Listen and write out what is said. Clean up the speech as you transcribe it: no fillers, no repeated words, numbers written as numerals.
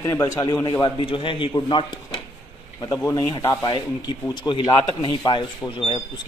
इतने बलशाली होने के बाद भी जो है he could not, मतलब वो नहीं हटा पाए, उनकी पूंछ को हिला तक नहीं पाए उसको जो है उसकी।